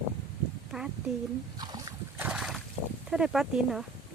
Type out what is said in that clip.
ปลาตีน เธอได้ปลาตีนเหรอ?